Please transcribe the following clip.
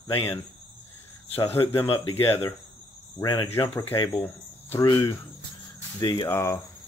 van. So I hooked them up together, ran a jumper cable through the